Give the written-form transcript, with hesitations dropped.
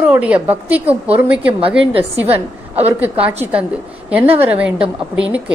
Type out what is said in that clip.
அவருடைய பக்திக்கும் பொறுமைக்கும் மகிழ்ந்த சிவன் அவருக்கு காட்சி தந்து என்ன வர வேண்டும் அப்படின்னு.